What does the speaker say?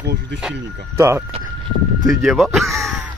Włożyć do silnika. Tak. Ty nie ma?